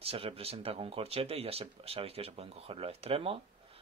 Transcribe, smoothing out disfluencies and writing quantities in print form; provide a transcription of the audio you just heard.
Se representa con corchete y ya sabéis que se pueden coger los extremos.